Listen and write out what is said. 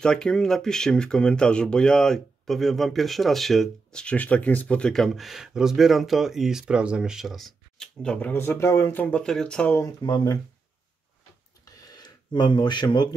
Takim? Napiszcie mi w komentarzu, bo ja powiem wam, pierwszy raz się z czymś takim spotykam. Rozbieram to i sprawdzam jeszcze raz. Dobra, rozebrałem tą baterię całą. Mamy 8 ogniw.